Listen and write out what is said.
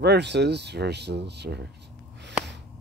Versus, versus, versus.